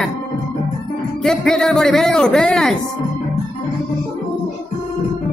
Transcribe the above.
Keep fit your body. Very good, very nice.